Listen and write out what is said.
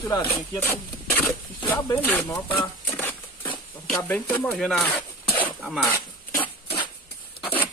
Misturadinho aqui, é pra misturar bem mesmo, ó, pra ficar bem homogênea a massa.